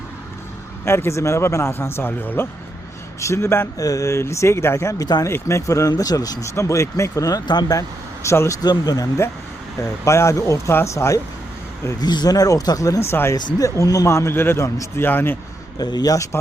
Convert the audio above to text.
Herkese merhaba, ben Hakan Salioğlu. Şimdi ben liseye giderken bir tane ekmek fırınında çalışmıştım. Bu ekmek fırını tam ben çalıştığım dönemde bayağı bir ortağa sahip. Vizyoner ortakların sayesinde unlu mamullere dönmüştü. Yani yaş.